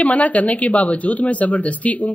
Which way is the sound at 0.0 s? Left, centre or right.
Left.